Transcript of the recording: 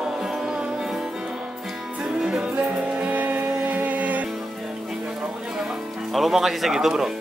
Oh, lu mau ngasih segitu, bro?